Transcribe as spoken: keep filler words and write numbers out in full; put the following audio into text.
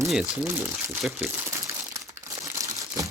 Ні, це не булочка, це хліб.